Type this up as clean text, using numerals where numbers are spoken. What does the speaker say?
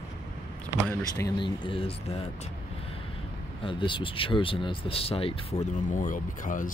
So my understanding is that this was chosen as the site for the memorial because